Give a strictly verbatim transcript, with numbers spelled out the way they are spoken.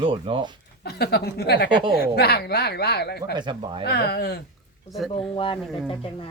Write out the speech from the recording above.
โลดเนาะ เมื่อไหร่ โอ้โห ล่างล่างล่างแล้ว มันก็สบาย อ่าเออ ไปบงวานนี่ก็จักจัง.